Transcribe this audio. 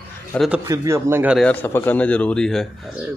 अरे तो फिर भी अपना घर यार सफा करना जरूरी है। अरे।